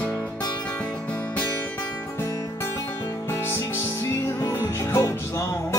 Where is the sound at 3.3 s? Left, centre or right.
Left.